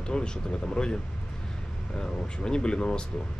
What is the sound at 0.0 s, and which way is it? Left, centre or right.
Speech, left.